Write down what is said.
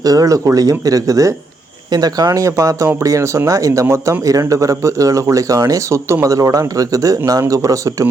7 குழியும் இருக்குது. இந்த காணியை பார்த்தோம் அப்படின்னு சொன்னால் இந்த மொத்தம் 2 பிறப்பு 7 குழி காணி சுத்து மதிலோடான் இருக்குது. 4 புற சுற்று.